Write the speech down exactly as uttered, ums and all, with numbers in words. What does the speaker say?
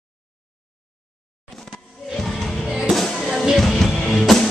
Like they're gonna be.